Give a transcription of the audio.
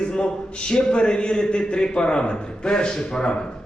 Ще перевірити три параметри. Перший параметр.